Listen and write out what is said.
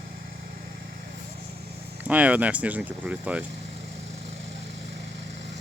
Ну і одне, як сніжинки пролітають.